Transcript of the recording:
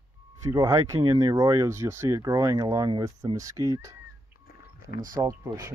If you go hiking in the arroyos, you'll see it growing along with the mesquite and the saltbush.